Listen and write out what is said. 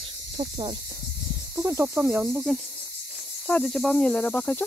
Toplarız. Bugün toplamayalım. Bugün sadece bamyalara bakacağım.